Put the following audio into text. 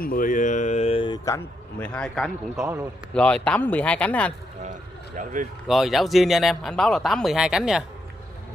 10 cánh, 12 cánh cũng có luôn. Rồi 8 12 cánh hả anh? À, giảo zin. Rồi giảo zin nha anh em, anh báo là 8 12 cánh nha.